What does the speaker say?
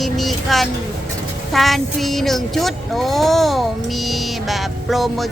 มีคัน ทานฟรีหนึ่งชุด โอ้ มีแบบโปรโม